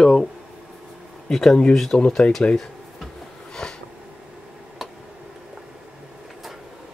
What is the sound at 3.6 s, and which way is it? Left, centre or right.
Sniff, centre.